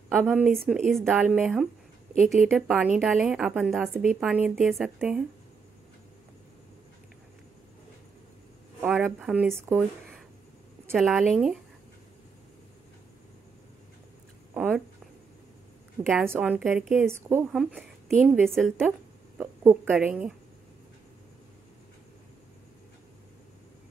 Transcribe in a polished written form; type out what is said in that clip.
अब हम इस दाल में हम 1 लीटर पानी डालें। आप अंदाज से भी पानी दे सकते हैं। और अब हम इसको चला लेंगे और गैस ऑन करके इसको हम 3 विसल तक कुक करेंगे।